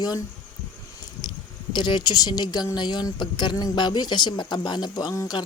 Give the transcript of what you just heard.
Yun. Diretso sinigang na yon. Pag karneng baboy kasi mataba na po ang karne.